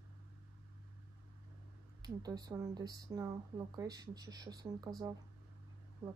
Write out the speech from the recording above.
Ну, тобто вони десь на location чи щось він казав.